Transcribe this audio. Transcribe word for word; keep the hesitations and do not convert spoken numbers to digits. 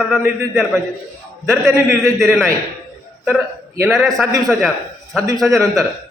निर्देश द्यायला पाहिजे. जर त्यांनी निर्देश दिले नाही तर येणाऱ्या सात दिवसाच्या सात दिवसाच्या नंतर.